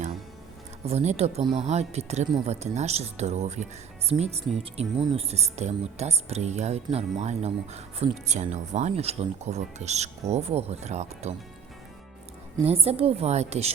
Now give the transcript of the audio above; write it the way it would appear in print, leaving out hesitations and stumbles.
Вони допомагають підтримувати наше здоров'я, зміцнюють імунну систему та сприяють нормальному функціонуванню шлунково-кишкового тракту. Не забувайте, що